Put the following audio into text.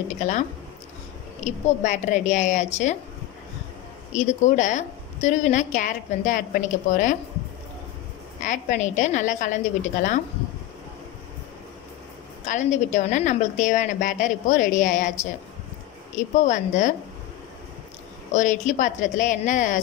விட்டுக்கலாம். இப்போது batter ready ஆயாச்சு. இது கூட துருவின கேரட் வந்து ஆட் பண்ணிக்க போகிறேன். ஆட் பண்ணிவிட்டு நல்லா கலந்து விட்டுக்கலாம். கலந்து விட்டோன்னே நம்மளுக்கு தேவையான பேட்டர் இப்போது ரெடி ஆயாச்சு. இப்போது வந்து ஒரு இட்லி பாத்திரத்தில் எண்ணெய்.